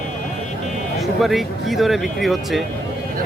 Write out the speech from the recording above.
সুপারি কি দরে বিক্রি হচ্ছে?